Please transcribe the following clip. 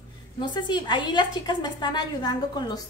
No sé si ahí las chicas me están ayudando con los